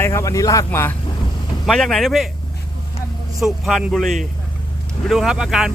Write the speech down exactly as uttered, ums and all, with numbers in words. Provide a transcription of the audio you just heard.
ครับ อันนี้ลากมา มาจากไหนเนี่ยพี่ สุพรรณบุรี ไปดูครับอาการ